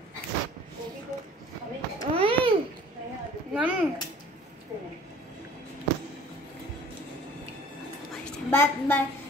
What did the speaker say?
Bye bye.